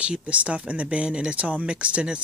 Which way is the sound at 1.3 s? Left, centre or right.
Right.